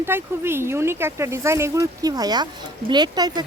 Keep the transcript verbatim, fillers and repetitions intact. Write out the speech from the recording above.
খুবই ইউনিক একটা ডিজাইন। এগুলো কি ভাইয়া, ব্লেড টাইপের?